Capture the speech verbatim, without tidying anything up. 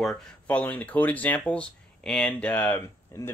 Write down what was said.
Following the code examples, and um, in the